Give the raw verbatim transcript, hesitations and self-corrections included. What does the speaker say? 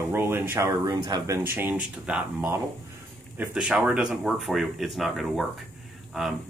Roll-in shower rooms have been changed to that model. If the shower doesn't work for you, it's not gonna work. Um,